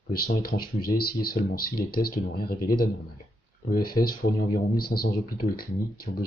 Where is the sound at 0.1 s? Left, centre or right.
Left.